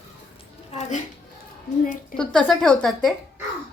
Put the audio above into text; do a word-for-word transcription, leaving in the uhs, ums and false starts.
तू तसं ठेवतात ते.